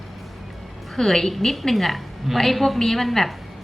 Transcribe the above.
เผยอีกนิดนึงอะว่าไอ้พวกนี้มันแบบ